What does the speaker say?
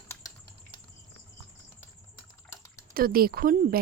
তো দেখুন,